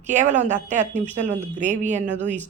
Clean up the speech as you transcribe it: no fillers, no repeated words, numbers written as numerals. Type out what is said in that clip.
ಕೇವಲ ಒಂದು 10 ನಿಮಿಷದಲ್ಲಿ ಒಂದು ಗ್ರೇವಿ ಅನ್ನೋದು ಇಷ್ಟು.